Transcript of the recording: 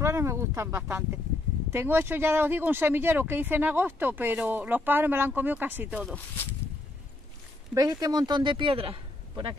Flores me gustan bastante. Tengo hecho, ya os digo, un semillero que hice en agosto, pero los pájaros me lo han comido casi todo. ¿Veis este montón de piedras? Por aquí.